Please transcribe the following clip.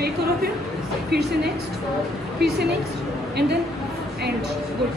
करो, फिर से नेक्स्ट, फिर से next, and then and. Good.